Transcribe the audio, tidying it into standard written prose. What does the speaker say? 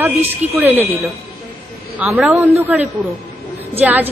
বিষ কি করে এনে দিল? আমরাও অন্ধকারে পুরো যে আজ।